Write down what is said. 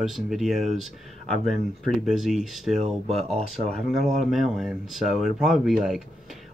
Posting videos. I've been pretty busy still, but also I haven't got a lot of mail in, so it'll probably be like